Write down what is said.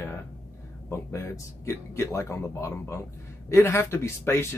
Bunk beds. Get like on the bottom bunk. It'd have to be spacious.